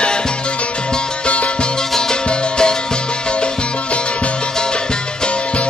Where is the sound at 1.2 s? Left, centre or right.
Left.